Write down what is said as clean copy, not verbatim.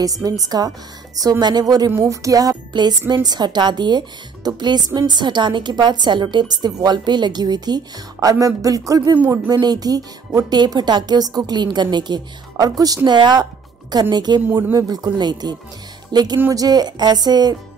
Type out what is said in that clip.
Placements का। सो मैंने वो रिमूव किया, प्लेसमेंट्स हटा दिए। तो प्लेसमेंट्स हटाने के बाद सेलो टेप्स वॉल पे लगी हुई थी और मैं बिल्कुल भी मूड में नहीं थी वो टेप हटा के उसको क्लीन करने के और कुछ नया करने के मूड में बिल्कुल नहीं थी। लेकिन मुझे ऐसे